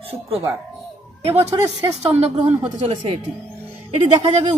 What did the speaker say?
শুক্রবার। এবছরের শেষ চন্দ্রগ্রহণ হতে চলেছে এটি। এটি দেখা যাবে।